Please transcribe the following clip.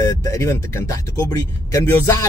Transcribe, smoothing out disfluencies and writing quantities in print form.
تقريبا كان تحت كوبري، كان بيوزعها.